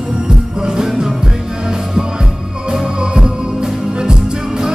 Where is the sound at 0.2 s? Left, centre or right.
Centre.